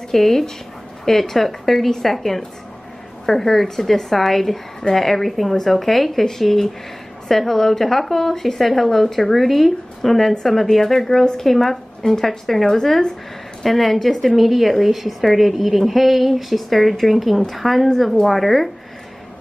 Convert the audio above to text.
Cage. It took 30 seconds for her to decide that everything was okay, because she said hello to Huckle, she said hello to Rudy, and then some of the other girls came up and touched their noses. And then just immediately she started eating hay, she started drinking tons of water.